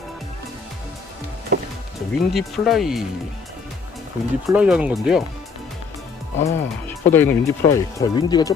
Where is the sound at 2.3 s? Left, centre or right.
Centre.